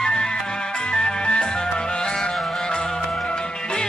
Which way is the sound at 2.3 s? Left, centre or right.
Centre.